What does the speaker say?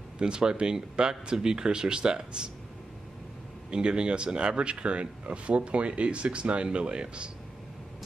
Then swiping back to vCursor stats and giving us an average current of 4.869 milliamps.